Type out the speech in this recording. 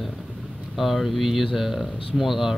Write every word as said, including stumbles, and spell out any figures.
R, we use a small r.